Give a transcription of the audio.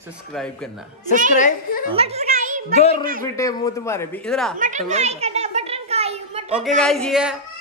Subscribe करना। Subscribe दो रिपीटे मुंह तुम्हारे भी इधर आ। ओके गाइस, ये है।